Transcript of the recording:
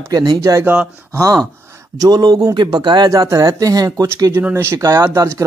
के नहीं जाएगा। हाँ, जो लोगों के बकाया जात रहते हैं, कुछ के जिन्होंने शिकायत दर्ज।